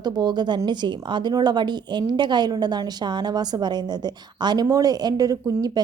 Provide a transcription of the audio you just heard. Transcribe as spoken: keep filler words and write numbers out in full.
പോവുക തന്നെ ചെയ്യും. അതിനുള്ള വടി എന്റെ കയ്യിലുണ്ടെന്നാണ് ഷാനവാസ് പറയുന്നത്. അനുമോള് എന്റെ ഒരു കുഞ്ഞു.